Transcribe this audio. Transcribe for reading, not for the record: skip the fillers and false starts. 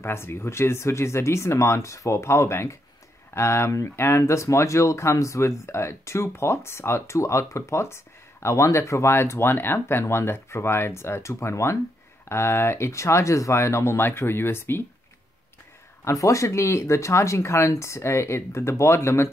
capacity, which is a decent amount for a power bank. And this module comes with two ports, two output ports, one that provides 1 amp and one that provides 2.1. It charges via normal micro USB. Unfortunately, the charging current, the board limits